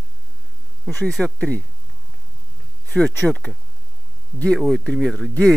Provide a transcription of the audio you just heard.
Ну, 63. Все четко. Ой, 3 метра. 9.